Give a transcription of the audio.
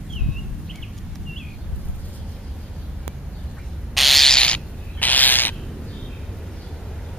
(no speech)